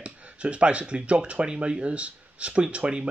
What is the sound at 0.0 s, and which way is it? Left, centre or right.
Speech, right.